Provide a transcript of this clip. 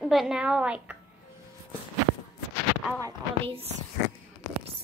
But now, like, I like all these. Oops.